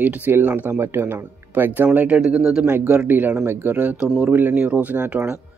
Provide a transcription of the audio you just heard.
ഈ ഒരു സെയിൽ നടത്താൻ പറ്റുമെന്നാണ്. ഇപ്പോൾ എക്സാമ്പിളായിട്ട് എടുക്കുന്നത് മെഗ്വർ ഡീലാണ്. Maguire 90 million യൂറോസിനായിട്ടാണ്.